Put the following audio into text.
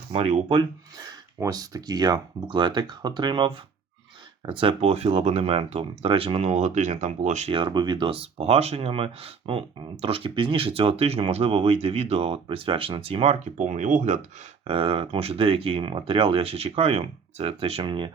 Маріуполь. Ось такий я буклетик отримав. Це по філабонементу. До речі, минулого тижня там було ще, я робив відео з погашеннями. Ну, трошки пізніше цього тижня, можливо, вийде відео, от, присвячене цій марці, повний огляд, тому що деякий матеріал я ще чекаю. Це те, що мені.